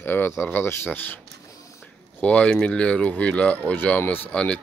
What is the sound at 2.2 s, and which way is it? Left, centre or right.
Speech, centre.